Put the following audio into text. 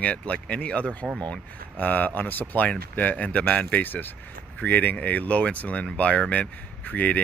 It like any other hormone on a supply and demand basis, creating a low insulin environment, creating